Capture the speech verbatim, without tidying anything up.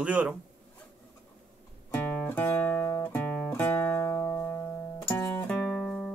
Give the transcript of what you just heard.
Çalıyorum.